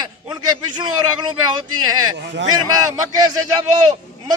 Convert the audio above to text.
उनके पिछड़ों और अगलों पे होती हैं। फिर मैं मक्के से जब वो।